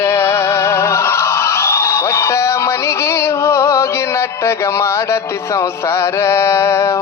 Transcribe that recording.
ಕೊಟ್ಟ ಮನಿಗೆ ಹೋಗಿ ನಟ್ಟಗ ಮಾಡತಿ ಸಂಸಾರ.